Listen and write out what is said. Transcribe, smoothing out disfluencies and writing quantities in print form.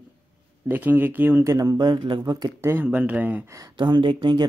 देखेंगे कि उनके नंबर लगभग कितने बन रहे हैं। तो हम देखते हैं कि।